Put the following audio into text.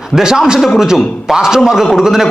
ദശാംശത്തെക്കുറിച്ചും പാസ്റ്റർമാർക്ക് കൊടുക്കുന്നതിനെ.